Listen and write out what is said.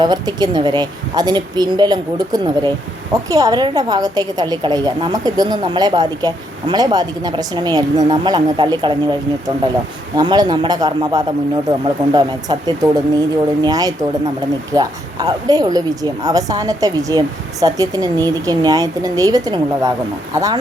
പ്രവർത്തിക്കുന്നവരെ, അതിന് പിൻബലം കൊടുക്കുന്നവരെ ഒക്കെ അവരവരുടെ ഭാഗത്തേക്ക് തള്ളിക്കളയുക. നമുക്കിതൊന്നും നമ്മളെ ബാധിക്കുന്ന പ്രശ്നമേ അല്ലെന്ന് നമ്മളങ്ങ് തള്ളിക്കളഞ്ഞു കഴിഞ്ഞിട്ടുണ്ടല്ലോ. നമ്മൾ നമ്മുടെ കർമ്മപാത മുന്നോട്ട് നമ്മൾ കൊണ്ടുപോകാൻ സത്യത്തോടും നീതിയോടും ന്യായത്തോടും നമ്മൾ നിൽക്കുക. അവിടെയുള്ളൂ വിജയം. അവസാനത്തെ വിജയം സത്യത്തിനും നീതിക്കും ന്യായത്തിനും ദൈവത്തിനുമുള്ളതാകുന്നു. അതാണ്.